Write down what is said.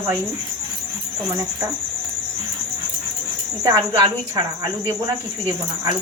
হয়নি তেমন একটা। এটা আলুই ছাড়া, আলু দেবো না, কিছু দেবো না, আলু।